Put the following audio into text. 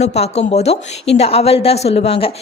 பார்க்கும்போதும் இந்த அவல் தான் சொல்லுவாங்க.